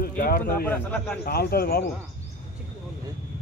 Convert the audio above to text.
కాలుతుంది బాబు.